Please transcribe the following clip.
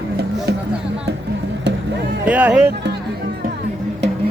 हे आहेत.